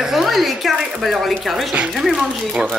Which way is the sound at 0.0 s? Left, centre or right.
Centre.